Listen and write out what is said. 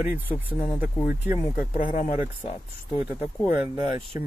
Собственно, на такую тему, как программа Rexat. Что это такое, да, с чем